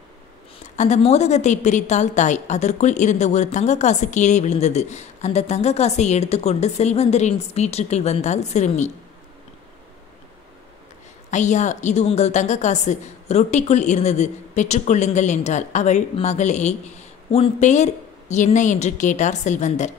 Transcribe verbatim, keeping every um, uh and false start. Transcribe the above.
அந்த மோதகத்தை பிரித்தாள் தாய். அதற்குள் இருந்த ஒரு தங்கக்காசு கீழே விழுந்தது. அந்த தங்கக்காசை எடுத்துக்கொண்டு செல்வந்தரின் வீட்டிற்குள் வந்தாள் சிறுமி. ஐயா, இது உங்கள் தங்கக்காசு, ரொட்டிக்குள் இருந்தது, பெற்றுக்கொள்ளுங்கள் என்றாள். அவள், மகளே, உன் பெயர் என்ன என்று கேட்டார் செல்வந்தர்.